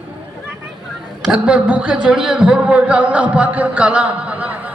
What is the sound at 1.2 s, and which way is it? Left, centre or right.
A man's voice, centre.